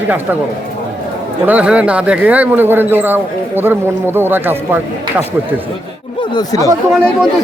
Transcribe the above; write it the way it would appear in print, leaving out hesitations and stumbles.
কাজটা করো। ওনারা সেটা না দেখে মনে করেন যে ওরা ওদের মন মতো ওরা কাজ করতেছে। ছিল।